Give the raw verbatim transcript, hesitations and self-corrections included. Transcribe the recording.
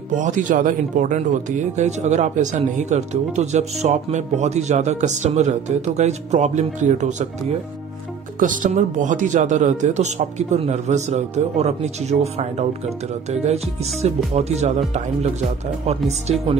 बहुत ही ज़्यादा इंपॉर्टेंट होती है। गाइज अगर आप ऐसा नहीं करते हो तो जब शॉप में बहुत ही ज़्यादा कस्टमर रहते हैं तो guys problem create हो सकती है। कस्टमर बहुत ही ज़्यादा रहते हैं तो शॉपकीपर नर्वस रहते हैं और अपनी चीज़ों को फाइंड आउट करते रहते हैं। गाइज इससे बहुत ही ज़्यादा टाइम लग जाता है और मिस्टेक होने।